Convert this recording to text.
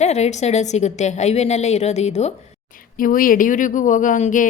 Right ಸೈಡಲ್ಲಿ ಸಿಗುತ್ತೆ. ಹೈವೇನಲ್ಲೇ ಇರೋದು ಇದು. ನೀವು ಯಡಿಯೂರಿಗೂ ಹೋಗೋ ಹಂಗೆ.